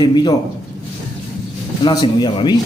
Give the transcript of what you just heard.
တင်ပြီးတော့အလှဆင်လို့ရပါပြီ။